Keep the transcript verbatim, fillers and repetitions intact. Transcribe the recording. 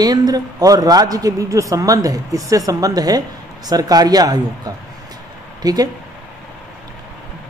केंद्र और राज्य के बीच जो संबंध है, इससे संबंध है सरकारिया आयोग का, ठीक है।